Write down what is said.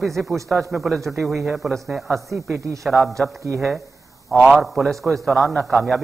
से पूछताछ में पुलिस जुटी हुई है। पुलिस ने 80 पेटी शराब जब्त की है और पुलिस को इस दौरान कामयाबी।